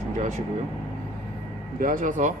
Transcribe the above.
준비하시고요. 준비하셔서.